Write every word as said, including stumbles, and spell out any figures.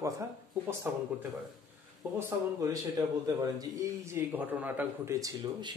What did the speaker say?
কথা উপস্থাপন করতে পারেন। উপস্থাপন করে সেটা বলতে পারেন যে এই যে ঘটনাটা ঘটেছিল।